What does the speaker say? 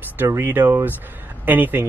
Doritos, anything.